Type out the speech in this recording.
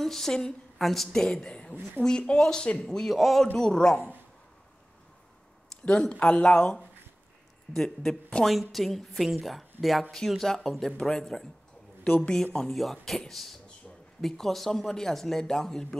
Sin and stay there. We all sin. We all do wrong. Don't allow the pointing finger, the accuser of the brethren, to be on your case. Because somebody has let down his blood.